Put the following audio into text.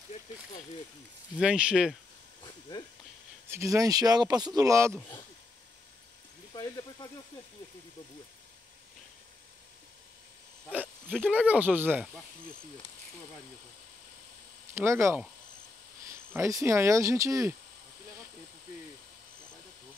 O que é que tem que fazer aqui? Se quiser encher. Se quiser encher, a água passa do lado. Limpa ele, depois fazer uma cerquinha assim de bambu. É, fica legal, seu José. Baixinho assim, ó. Com uma varinha só. Que legal. Aí sim, aí a gente... Aqui leva tempo, porque trabalho da porra.